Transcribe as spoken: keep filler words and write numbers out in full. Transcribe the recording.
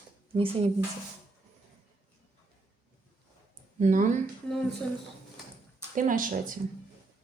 Нісенітниця. Нон. Нонсенс. Ти маєш рацію.